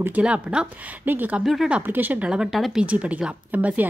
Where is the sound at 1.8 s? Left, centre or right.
Right.